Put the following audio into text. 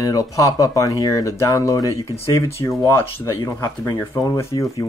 And it'll pop up on here to download it. You can save it to your watch so that you don't have to bring your phone with you if you